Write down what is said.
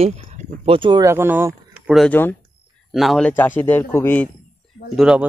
প্রচুর এখনও প্রয়োজন, না হলে চাষিদের খুবই দুরবস্থা।